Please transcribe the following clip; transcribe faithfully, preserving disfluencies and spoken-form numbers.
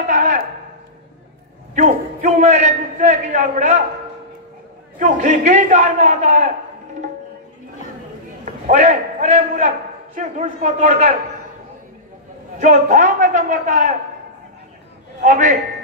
है? क्यों क्यों मेरे गुस्से की आग बढ़ा, क्यों घी की धार में आता है? अरे अरे मूर्ख, शिव धनुष को तोड़कर जो धाम में दम भरता है, अभी।